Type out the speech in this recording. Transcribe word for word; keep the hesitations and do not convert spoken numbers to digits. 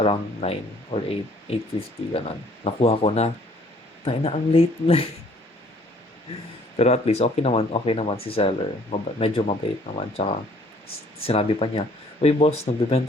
Around nine or eight, eight fifty, ganun. Nakuha ko na. Tayo na, ang late na. Pero at least, okay naman, okay naman si seller. Mab- medyo mabait naman. Tsaka, sinabi pa niya, "Uy boss, nagbebenta.